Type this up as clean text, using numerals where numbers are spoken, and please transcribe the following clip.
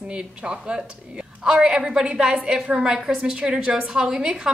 Need chocolate. All right, everybody, that is it for my Christmas Trader Joe's haul. Leave me a comment.